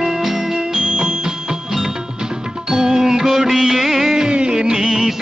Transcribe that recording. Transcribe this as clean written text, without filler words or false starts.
பூங்கொடியே நீ.